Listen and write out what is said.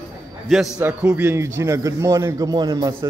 Yes, Akubi and Eugenia, good morning, my sister.